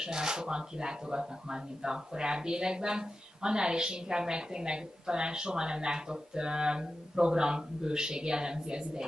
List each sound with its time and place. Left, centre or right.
0.0 s speech: centre